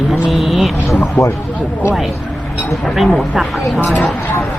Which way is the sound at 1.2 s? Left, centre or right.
Left.